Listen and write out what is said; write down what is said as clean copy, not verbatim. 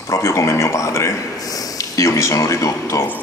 Proprio come mio padre, io mi sono ridotto.